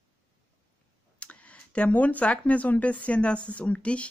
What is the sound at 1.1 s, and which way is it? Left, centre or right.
Speech, left.